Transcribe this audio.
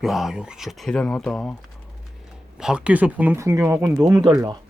야, 여기 진짜 대단하다. 밖에서 보는 풍경하고는 너무 달라.